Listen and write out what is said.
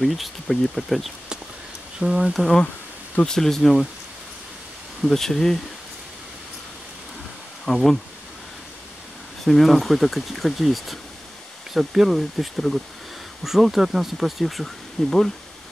Трагически погиб опять. Что это? О, тут Селезневы. Дочерей. А вон Семенов какой-то хоккеист. 51-й, 2002 год. Ушел ты от нас, не простивших, и боль.